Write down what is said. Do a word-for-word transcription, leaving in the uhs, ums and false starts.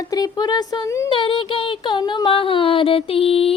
త్రిపుర సుందరి గై కొను మహారతి.